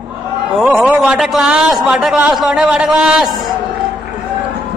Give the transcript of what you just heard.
ओहो, what a class, what a class लौंडे, what a class.